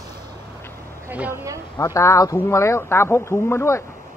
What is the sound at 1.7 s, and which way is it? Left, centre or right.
Speech, centre.